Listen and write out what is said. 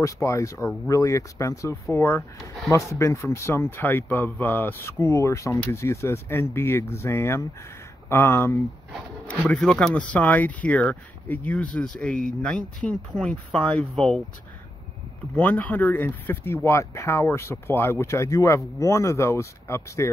Supplies are really expensive for. Must have been from some type of school or something, because it says NB exam. But if you look on the side here, it uses a 19.5 volt, 150 watt power supply, which I do have one of those upstairs.